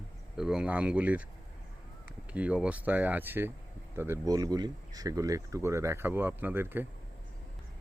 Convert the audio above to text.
এবং আমগুলির কি অবস্থায় আছে তাদের বোলগুলি, সেগুলো একটু করে দেখাবো আপনাদেরকে।